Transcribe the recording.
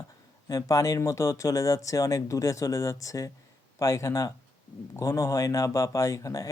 পানির মতো চলে যাচ্ছে, অনেক দূরে চলে যাচ্ছে, পায়খানা ঘন হয় না বা পায়খানা।